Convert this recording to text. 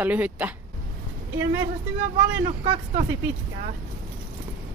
Lyhyttä. Ilmeisesti mä oon valinnut kaksi tosi pitkää.